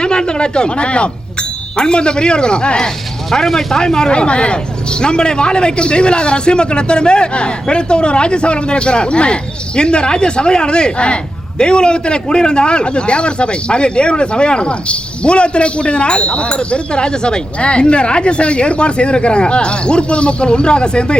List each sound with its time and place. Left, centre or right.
0.0 s clink: left
1.7 s speech: left
3.3 s speech: centre; by 21.2 s left